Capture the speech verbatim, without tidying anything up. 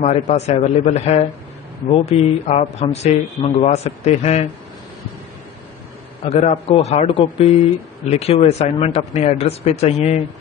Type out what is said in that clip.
हमारे पास अवेलेबल है, वो भी आप हमसे मंगवा सकते हैं। अगर आपको हार्ड कॉपी लिखे हुए असाइनमेंट अपने एड्रेस पे चाहिए।